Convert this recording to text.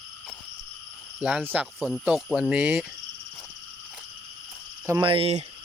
ร้านสักฝนตกวันนี้ ทำไม